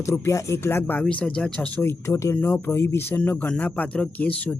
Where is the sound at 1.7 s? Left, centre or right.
Left.